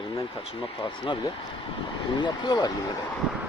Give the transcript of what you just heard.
Kaçınma pahasına bile bunu yapıyorlar yine de.